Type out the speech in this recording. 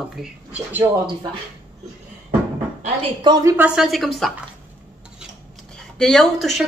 Non plus. J'ai horreur du vin. Allez, quand on vit pas seul, c'est comme ça. Des yaourts au chocolat.